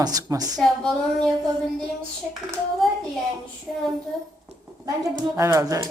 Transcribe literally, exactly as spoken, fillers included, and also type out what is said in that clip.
Çıkmaz. Ya balonu yapabildiğimiz şekilde olaydı yani şu anda. Bence bunu Herhalde.